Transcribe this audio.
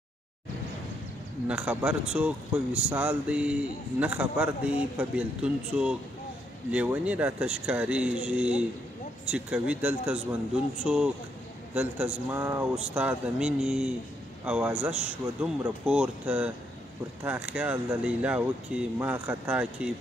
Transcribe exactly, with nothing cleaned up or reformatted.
نه خبر څوک په وصال دی، نه خبر دی په بېلتون څوک. لېوني راته ښکارېږي چې کوي دلته ژوندون څوک. دلته زما او ستا د مینې اوازه شوه دومره پورته، پر تا خیال د لیلا وکي ما خطا کي.